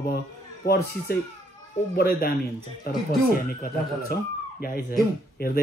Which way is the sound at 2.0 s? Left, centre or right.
Left.